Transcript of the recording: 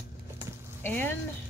And